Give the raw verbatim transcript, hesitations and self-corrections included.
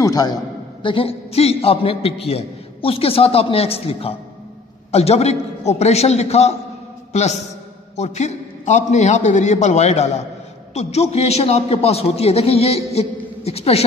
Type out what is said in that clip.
उठाया, देखें थ्री आपने पिक किया है, उसके साथ आपने एक्स लिखा, अलजबरिक ऑपरेशन लिखा प्लस, और फिर आपने यहाँ पे वेरिएबल वाई डाला। तो जो क्रिएशन आपके पास होती है, देखें ये एक एक्सप्रेशन।